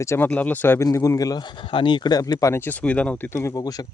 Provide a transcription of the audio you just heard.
त्याच्यामधलं आपलं सोयाबीन निघून गेलं आणि इकडे आपली पाण्याची सुविधा नव्हती, तुम्ही बघू शकता.